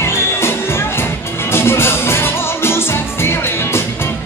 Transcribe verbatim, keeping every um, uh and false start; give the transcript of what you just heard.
But I'll never lose that feeling.